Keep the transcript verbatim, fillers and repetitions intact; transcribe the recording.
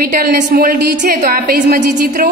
Capital ને small D છે, તો આ પેજમાં જે ચિત્ર.